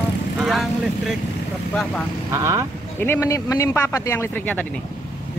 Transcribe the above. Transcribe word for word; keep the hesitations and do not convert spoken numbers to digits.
Tiang listrik rebah, Pak. Uh-huh. Ini menimpa apa tiang listriknya tadi nih?